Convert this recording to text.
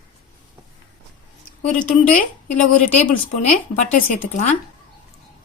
ஒரு துண்டு இல்லை ஒரு table spoon butter சேர்த்துக்கலாம்.